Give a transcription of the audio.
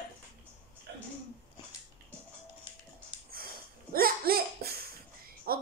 لا لا.